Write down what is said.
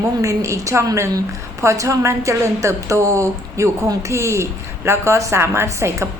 มุ่งเน้นอีกช่องหนึ่งพอช่องนั้นเจริญเติบโตอยู่คงที่ แล้วก็สามารถใส่กระ